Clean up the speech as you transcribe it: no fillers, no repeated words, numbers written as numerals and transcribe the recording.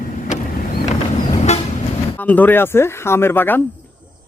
আম ধরে আছে, আমের বাগান।